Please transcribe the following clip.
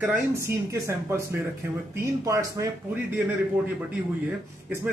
Crime scene के samples ले रखे हुए। 3 पार्ट्स में पूरी डीएनए रिपोर्ट ये बटी हुई है। इसमें।